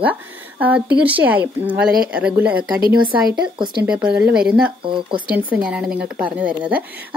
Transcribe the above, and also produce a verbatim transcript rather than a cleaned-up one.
തീർച്ചയായും വളരെ regular continuous ആയിട്ട് ക്വസ്റ്റ്യൻ പേപ്പറുകളിൽ വരുന്ന ക്വസ്റ്റ്യൻസ് ഞാനാണ് നിങ്ങൾക്ക് പറഞ്ഞു തരുന്നത്.